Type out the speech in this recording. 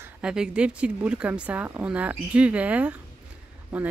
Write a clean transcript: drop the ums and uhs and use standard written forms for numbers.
Avec des petites boules comme ça, on a du vert, on a